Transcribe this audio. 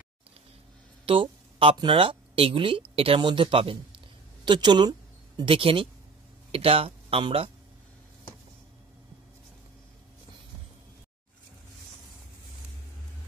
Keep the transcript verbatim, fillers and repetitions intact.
তো আপনারা এগুলি এটার মধ্যে পাবেন। তো চলুন দেখে নিই এটা আমরা।